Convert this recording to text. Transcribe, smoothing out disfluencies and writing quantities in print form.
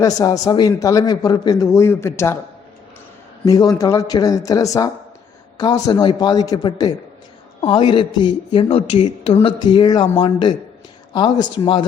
Teresa சபையின் தலைமை பொறுப்பிலிருந்து ஓய்வு பெற்றார். மிகவும் தளர்ச்சியடைந்த தெரசா காச நோய் பாதிக்கப்பட்டு 1897ஆம் ஆண்டு ஆகஸ்ட் மாதம்.